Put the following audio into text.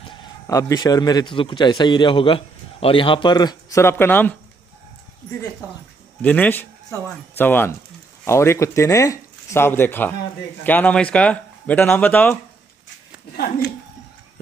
आप भी शहर में रहते तो कुछ ऐसा ही एरिया होगा। और यहाँ पर सर आपका नाम? दिनेश चौहान। दिनेश चौहान। चौहान। और एक कुत्ते ने सांप देखा। हाँ, देखा। क्या नाम है इसका? बेटा नाम बताओ। रानी।